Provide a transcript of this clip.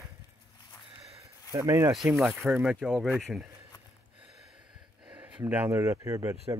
That may not seem like very much elevation from down there to up here, but